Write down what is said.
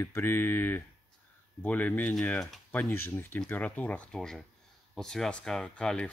При более-менее пониженных температурах тоже. Вот связка калий.